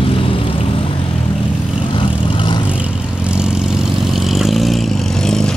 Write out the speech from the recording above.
(no speech)